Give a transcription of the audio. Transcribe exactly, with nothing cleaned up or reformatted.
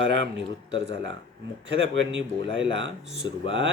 निरुत्तर झाला. मुख्याध्यापकांनी बोलायला सुरुवात.